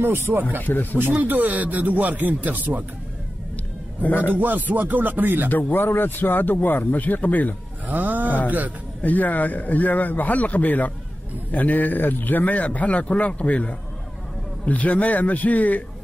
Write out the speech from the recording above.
السواكه. واش من دوار كاين انت في السواكه؟ هو دوار السواكه ولا قبيلة؟ دوار ولا تسمى دوار ماشي قبيلة. هكاك. هي بحال القبيلة، يعني الجميع بحال كلها قبيلة. الجميع ماشي.